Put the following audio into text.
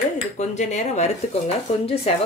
இது கொஞ்ச நேரம் வறுத்துக்கோங்க. கொஞ்சம்.